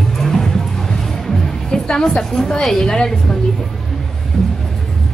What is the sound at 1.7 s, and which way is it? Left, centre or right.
A woman's voice, centre.